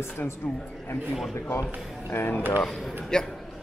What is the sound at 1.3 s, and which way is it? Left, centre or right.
Speech, left.